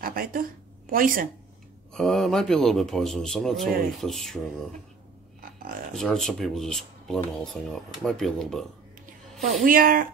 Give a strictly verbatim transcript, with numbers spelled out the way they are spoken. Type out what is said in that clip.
Apa itu? Poison. Uh, it might be a little bit poisonous. I'm not totally Really? If that's true. Because I heard some people just blend the whole thing up. It might be a little bit. But we are.